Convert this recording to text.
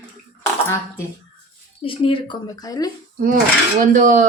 ಹಾಕ್ತೀನಿ. ಇಷ್ಟು ನೀರು ಇಕ್ಕೊಬೇಕಾ ಇಲ್ಲಿ? ಹ್ಞೂ, ಒಂದು.